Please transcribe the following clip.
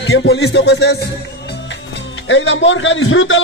Tiempo listo, jueces. Eidan Borja, disfrútalo.